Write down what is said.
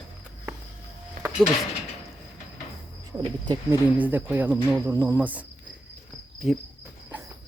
Dur kızım. Şöyle bir tekmeliğimizi de koyalım, ne olur ne olmaz. Bir.